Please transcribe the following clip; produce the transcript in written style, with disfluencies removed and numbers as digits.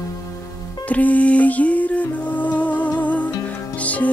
Τριγυρνώ.